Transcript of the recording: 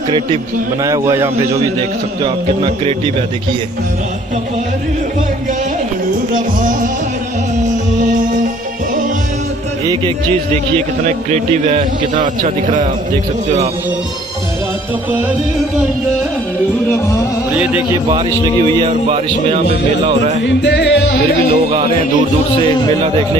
Creative बनाया हुआ है यहाँ पे, जो भी देख सकते हो आप कितना क्रिएटिव है। देखिए एक एक चीज देखिए कितना क्रिएटिव है, कितना अच्छा दिख रहा है, आप देख सकते हो आप। और ये देखिए बारिश लगी हुई है और बारिश में यहाँ पे मेला हो रहा है, फिर भी लोग आ रहे हैं दूर दूर से मेला देखने।